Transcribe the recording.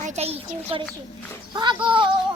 જઈ શું કરે છે? ભાગો.